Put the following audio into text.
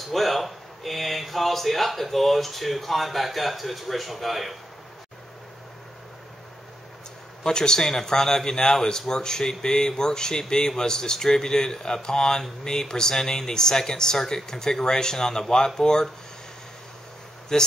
Well, and cause the output voltage to climb back up to its original value. What you're seeing in front of you now is Worksheet B. Worksheet B was distributed upon me presenting the second circuit configuration on the whiteboard. This